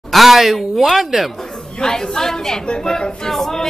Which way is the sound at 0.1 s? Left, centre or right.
Centre.